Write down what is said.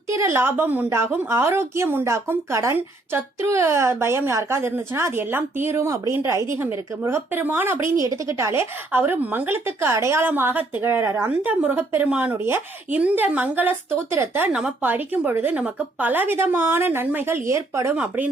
புத்திர லாபம் உண்டாகும், ஆரோக்கியம் உண்டாகும், கடன் சத்ரு பயம் யாருக்காவது இருந்துச்சுன்னா அது எல்லாம் தீரும் அப்படின்ற ஐதீகம் இருக்கு. முருகப்பெருமான் அப்படின்னு எடுத்துக்கிட்டாலே அவரு மங்களத்துக்கு அடையாளமாக திகழறாரு. அந்த முருகப்பெருமானுடைய இந்த மங்கள ஸ்தோத்திரத்தை நம்ம படிக்கும் பொழுது நமக்கு பலவிதமான நன்மைகள் ஏற்படும்.